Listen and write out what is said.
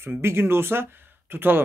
Bir gün de olsa tutalım.